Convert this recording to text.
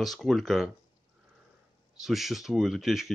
Насколько существуют утечки.